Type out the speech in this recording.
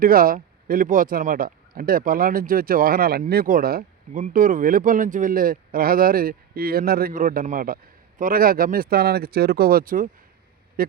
ఇటుగా వెళ్ళిపోవచ్చు అనమాట. అంటే పల్నాడు నుంచి వచ్చే వాహనాలు అన్నీ కూడా గుంటూరు వెలుపల నుంచి వెళ్ళే రహదారి ఈ inner ring road అనమాట. త్వరగా గమ్యస్థానానికి చేరుకోవచ్చు.